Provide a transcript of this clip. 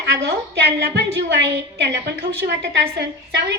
अगं, त्यांना पण जीव आहे, त्यांना पण खाऊशी वाटत असन. जाऊ दे.